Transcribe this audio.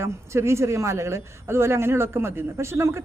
ചെറിയ ചെറിയ മാലകൾ, അതുപോലെ അങ്ങനെയുള്ളതൊക്കെ മതിയെന്ന്. പക്ഷെ നമുക്ക്